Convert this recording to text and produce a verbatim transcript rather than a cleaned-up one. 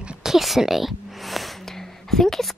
Kissimmee. I think it's